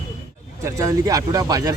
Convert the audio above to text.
चर्चा झाली की आठवडा बाजार.